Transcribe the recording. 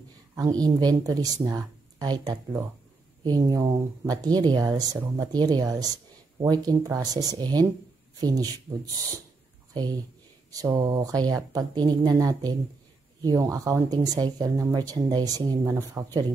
Ang inventories na ay tatlo. Yun yung materials, raw materials, work in process, and finished goods. Okay? So, kaya pag tinignan natin yung accounting cycle ng merchandising and manufacturing,